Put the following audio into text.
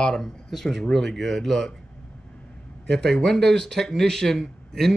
Bottom. This one's really good. Look. If a Windows technician